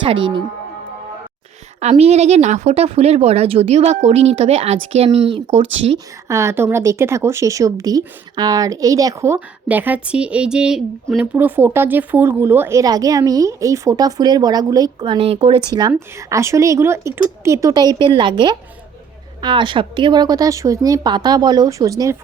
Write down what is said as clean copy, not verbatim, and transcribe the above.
ছাড়িয়ে নিই। আমি এর আগে না ফোটা ফুলের বড়া যদিও বা করিনি, তবে আজকে আমি করছি। তোমরা দেখতে থাকো শেষ অবধি। আর এই দেখো দেখাচ্ছি, এই যে মানে পুরো ফোটা যে ফুলগুলো, এর আগে আমি এই ফোটা ফুলের বড়াগুলোই মানে করেছিলাম। আসলে এগুলো একটু তেতো টাইপের লাগে। আর সবথেকে বড় কথা, সজনে পাতা বলো, সজনের।